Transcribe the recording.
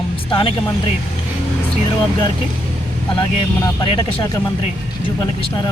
స్థానిక మంత్రి శ్రీధర్బాబు గారికి, అలాగే మన పర్యాటక శాఖ మంత్రి జూపల్లి కృష్ణారావు.